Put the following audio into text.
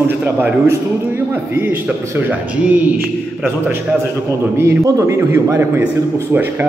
De trabalho ou estudo e uma vista para os seus jardins, para as outras casas do condomínio. O condomínio Riomar é conhecido por suas casas.